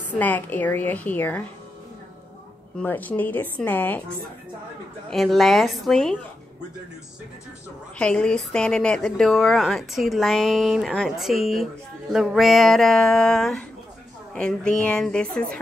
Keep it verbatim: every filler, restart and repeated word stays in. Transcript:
Snack area here. Much needed snacks. And lastly, Haley is standing at the door, Auntie Lane, Auntie Loretta, and then this is her.